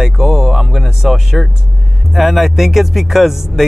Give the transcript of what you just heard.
Like, oh, I'm gonna sell shirts. And I think it's because they